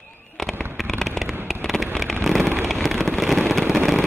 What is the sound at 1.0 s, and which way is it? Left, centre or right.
Fireworks, centre.